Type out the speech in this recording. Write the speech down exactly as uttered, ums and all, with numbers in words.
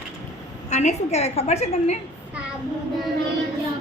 આને શું કહેવાય, ખબર છે તમને? સાબુદાણા.